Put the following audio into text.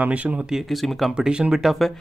Examination होती है, किसी में कंपटीशन भी टफ है।